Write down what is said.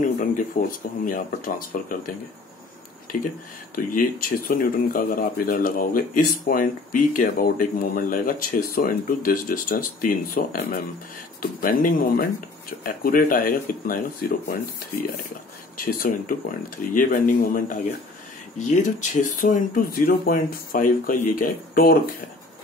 Newton के force को हम यहाँ पर ट्रांसफर कर देंगे, ठीक है। तो ये 600 न्यूटन का अगर आप इधर लगाओगे, इस पॉइंट P के अबाउट एक मोमेंट लगेगा 600 into this distance 300 mm। तो बेंडिंग मोमेंट जो एक्यूरेट आएगा कितना आएगा, 0.3 आएगा, 600 इंटू 0.3, ये बेंडिंग मोमेंट आ गया। ये जो 600 इंटू 0.5 का ये क्या है, टॉर्क है।